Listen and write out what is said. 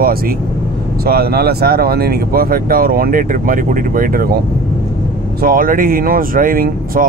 வாசி. ஸோ அதனால் சாரை வந்து இன்றைக்கி பர்ஃபெக்டாக ஒரு one day trip மாதிரி கூட்டிகிட்டு போயிட்டு இருக்கோம். So already he knows driving. So.